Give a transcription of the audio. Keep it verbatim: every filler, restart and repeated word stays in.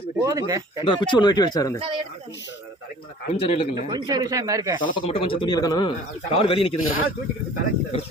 போதுங்க. இந்த குச்சி ஒன்று வெட்டி வச்சாரு. அந்த கொஞ்சம் இழுக்குங்க. கொஞ்சம் விஷயமா இருக்கு. தலைப்பக்கம் மட்டும் கொஞ்சம் துணி இழுக்கணும். கால் வெளியே நிக்குதுங்க.